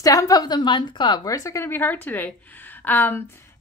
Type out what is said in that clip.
Stamp of the Month Club. Words are going to be hard today.